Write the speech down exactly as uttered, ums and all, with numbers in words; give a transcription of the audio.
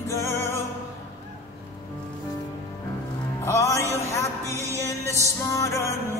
Girl, are you happy in this modern